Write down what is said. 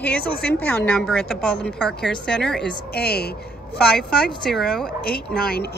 Hazel's impound number at the Baldwin Park Care Center is A550-89.